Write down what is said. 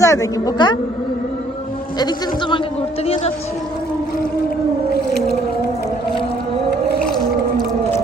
যায় নাকি বোকা? এদিক থেকে তোমাকে ঘুরতে নিয়ে যাচ্ছি।